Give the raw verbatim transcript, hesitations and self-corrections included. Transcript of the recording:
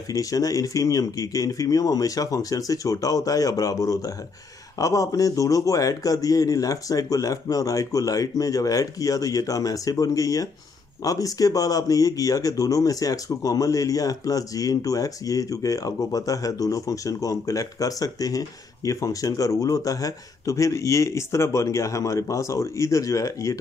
Definition है इन्फीमियम की कि इन्फीमियम हमेशा फंक्शन से छोटा होता है या बराबर होता है। अब आपने दोनों को ऐड कर दिया, यानी लेफ्ट साइड को लेफ्ट में और राइट को राइट में जब ऐड किया तो ये टर्म ऐसे बन गई है। अब इसके बाद आपने ये किया कि दोनों में से x को कॉमन ले लिया, f plus g into x, ये चूँकि आपको पता है दोनों फंक्शन को हम कलेक्ट कर सकते हैं, ये फंक्शन का रूल होता है, तो फिर ये इस तरह बन गया है हमारे पास। और इधर जो है ये।